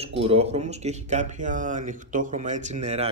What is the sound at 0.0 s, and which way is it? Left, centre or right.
Speech, centre.